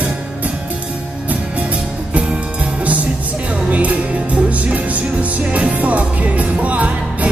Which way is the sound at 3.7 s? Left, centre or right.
Right.